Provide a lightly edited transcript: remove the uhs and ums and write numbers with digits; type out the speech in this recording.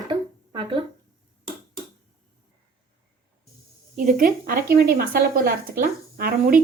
பார்க்கலாம். இதுக்கு அரைக்க வேண்டிய மசாலா பொருள் அரைச்சிக்கலாம். அரை மூடி.